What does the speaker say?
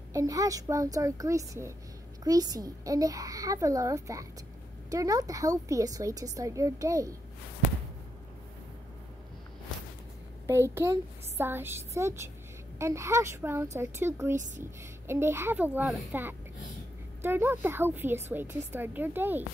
and hash browns are greasy and they have a lot of fat. They're not the healthiest way to start your day. Bacon, sausage, and hash browns are too greasy and they have a lot of fat. They're not the healthiest way to start your day.